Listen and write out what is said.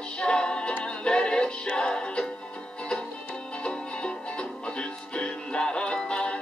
Shine, let it shine. This little light of mine.